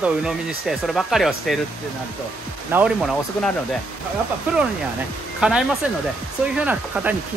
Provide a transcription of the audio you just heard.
を鵜呑みにしてそればっかりをしているってなると治りも遅くなるので、やっぱプロにはねかないませんので、そういうふうな方に聞